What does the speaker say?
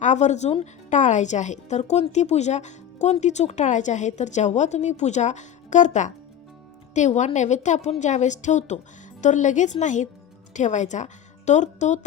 आवर्जून टाळायचे आहे. तर कोणती पूजा, कोणती चूक टाळायची आहे? तर जेव्हा तुम्ही पूजा करता तेव्हा नैवेद्य आपण ज्यावेळेस ठेवतो तर लगेच नाही ठेवायचा, तर तो.